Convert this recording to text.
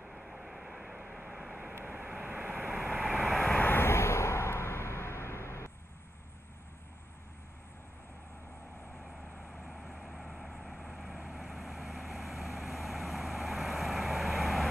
(no speech)